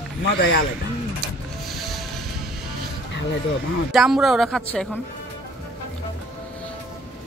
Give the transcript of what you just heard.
মজাই আলাদা আলাদা। জাম্বুরা ওরা খাচ্ছে এখন।